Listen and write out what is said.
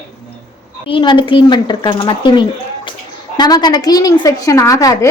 மீன் வந்து க்ளீன் பண்ணிட்டு இருக்காங்க, மத்தி மீன். நமக்கு அந்த க்ளீனிங் செக்ஷன் ஆகாது.